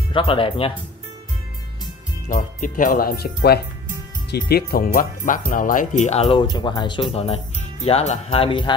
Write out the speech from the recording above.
Rất là đẹp nha. Rồi tiếp theo là em sẽ quay chi tiết thùng vách, bác nào lấy thì alo cho qua hai số điện thoại này. Giá là 22.